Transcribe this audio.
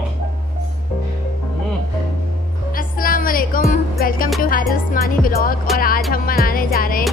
अस्सलाम वालेकुम, welcome to Haris Usmani vlog. और आज हम बनाने जा रहे